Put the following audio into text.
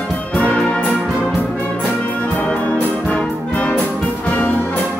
(no speech)